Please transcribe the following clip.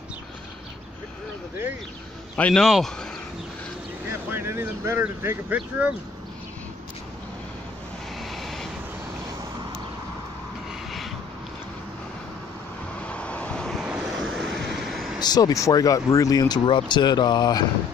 Picture of the day. I know. You can't find anything better to take a picture of? So before I got rudely interrupted,